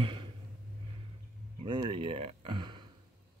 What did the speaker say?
Where are you at?